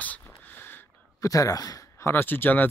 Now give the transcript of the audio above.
بو طرف. هارا کی گله‌جک.